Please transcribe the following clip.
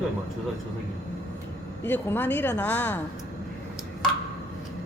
뭐 조석이. 이제 그만 일어나.